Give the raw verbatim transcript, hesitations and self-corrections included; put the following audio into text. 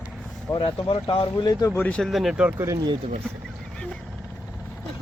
ওর এত বড় টাওয়ার বলেই তো বরিশাল নেটওয়ার্ক করে নিয়ে যেতে পারছে।